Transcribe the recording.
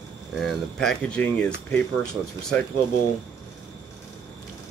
And the packaging is paper, so it's recyclable.